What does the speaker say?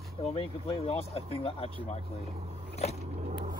If I'm being completely honest, I think that actually might clear.